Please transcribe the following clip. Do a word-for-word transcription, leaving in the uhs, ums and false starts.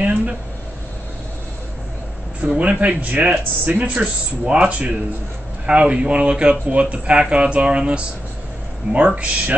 For the Winnipeg Jets, signature swatches. Howie, you wanna look up what the pack odds are on this? Mark Shepard.